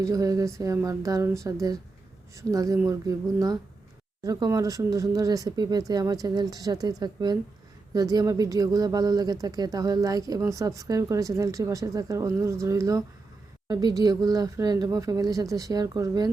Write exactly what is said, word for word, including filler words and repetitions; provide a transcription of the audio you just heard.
হয়ে গেছে আমার দারুণ স্বাদের সোনালি মুরগির ভুনা। এরকম আরও সুন্দর সুন্দর রেসিপি পেতে আমার চ্যানেলটির সাথেই থাকবেন। যদি আমার ভিডিওগুলো ভালো লেগে থাকে, তাহলে লাইক এবং সাবস্ক্রাইব করে চ্যানেলটির পাশে থাকার অনুরোধ রইল। ভিডিওগুলো ফ্রেন্ড এবং ফ্যামিলির সাথে শেয়ার করবেন।